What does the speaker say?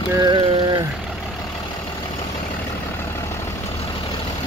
There.